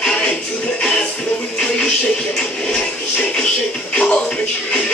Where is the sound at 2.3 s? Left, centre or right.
Centre.